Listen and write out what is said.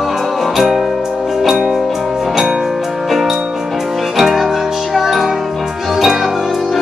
If you never try, you'll never.